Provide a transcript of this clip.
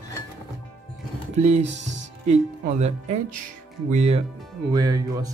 Place it on the edge where you are.